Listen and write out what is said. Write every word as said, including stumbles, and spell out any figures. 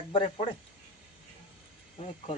একবারে পড়ে অনেকক্ষণ।